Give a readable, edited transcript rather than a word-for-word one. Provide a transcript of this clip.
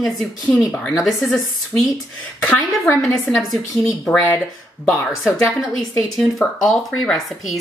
A zucchini bar. Now this is a sweet, kind of reminiscent of zucchini bread bar. So definitely stay tuned for all three recipes.